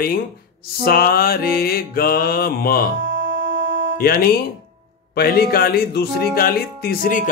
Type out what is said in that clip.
सा रे ग म, यानी पहली काली, दूसरी काली, तीसरी।